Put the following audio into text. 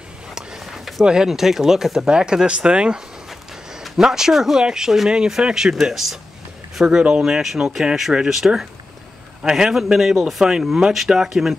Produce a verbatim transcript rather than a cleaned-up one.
Go ahead and take a look at the back of this thing. Not sure who actually manufactured this for good old National Cash Register. I haven't been able to find much documentation.